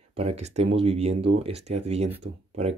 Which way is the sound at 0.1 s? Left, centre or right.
Right.